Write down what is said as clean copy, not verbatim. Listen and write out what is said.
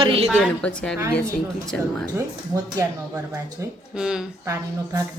કરી લીધું અને પછી આવી ગયા છે કિચનમાં. જોઈ મોતિયાનો વરવા જોઈ. પાણીનો ભાગ.